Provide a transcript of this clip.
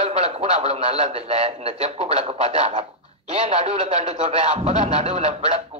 விளக்கு கூட அவ்வளவு நல்லது இல்லை. இந்த செப்பு விளக்கு பார்த்து நல்லா இருக்கும். ஏன் நடுவுல தண்டு சொல்றேன்? அப்பதான் நடுவுல விளக்கு.